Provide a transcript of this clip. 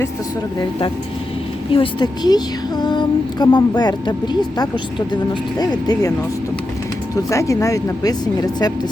349, так. І ось такий камамбер та бріз також 199,90. Тут ззаді навіть написані рецепти.